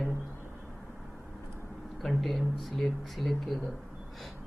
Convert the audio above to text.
Content select किएगा।